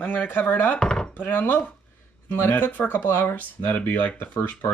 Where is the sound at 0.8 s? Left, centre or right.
Centre.